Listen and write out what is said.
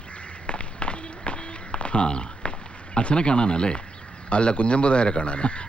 ആ, അച്ഛനെ കാണാനല്ലേ? അല്ല, കുഞ്ഞമ്പു നായരെ കാണാനാ.